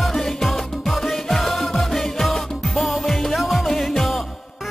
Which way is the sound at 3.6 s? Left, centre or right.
Centre.